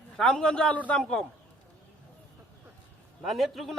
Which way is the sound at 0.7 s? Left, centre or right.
Left.